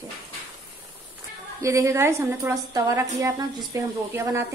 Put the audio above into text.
ये देखिए गाइस, हमने थोड़ा सा तवा रख लिया अपना, जिसपे हम रोटियां बनाते।